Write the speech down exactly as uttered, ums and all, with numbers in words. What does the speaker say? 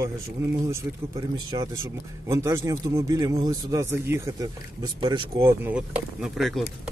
Щоб вони могли швидко переміщати, щоб вантажні автомобілі могли сюди заїхати безперешкодно. От, наприклад,